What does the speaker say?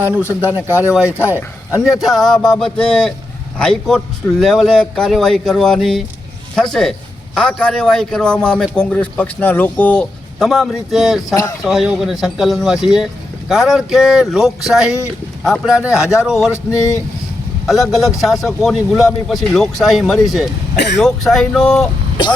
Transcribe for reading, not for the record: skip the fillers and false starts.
અનુસંધાને કાર્યવાહી થાય, અન્યથા આ બાબતે હાઈકોર્ટ લેવલે કાર્યવાહી કરવાની થશે. આ કાર્યવાહી કરવામાં અમે કોંગ્રેસ પક્ષના લોકો તમામ રીતે સાથ, સહયોગ અને સંકલનમાં છીએ, કારણ કે લોકશાહી આપણાને હજારો વર્ષની અલગ અલગ શાસકોની ગુલામી પછી લોકશાહી મળી છે અને લોકશાહીનો.